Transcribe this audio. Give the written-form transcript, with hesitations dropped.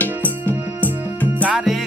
কারে।